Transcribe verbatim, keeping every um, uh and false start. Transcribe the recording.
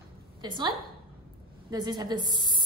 This one? Does this have the S?